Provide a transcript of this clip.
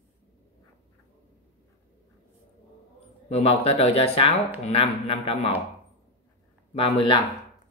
11 ta trừ cho 6 còn 5, 5 trả 1, 35.